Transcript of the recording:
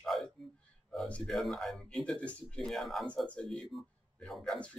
Gestalten. Sie werden einen interdisziplinären Ansatz erleben. Wir haben ganz viele